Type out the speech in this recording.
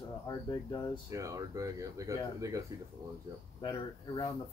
Ardbeg does. Yeah, Ardbeg. Yeah, they got a few different ones. Yep. That are around the